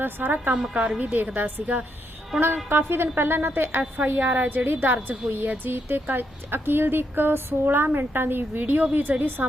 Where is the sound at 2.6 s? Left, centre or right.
Right.